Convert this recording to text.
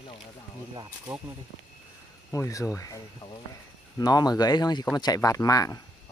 Đi lạt gốc nó đi. Ôi rồi. Nó mà gãy xong thì có mà chạy vạt mạng.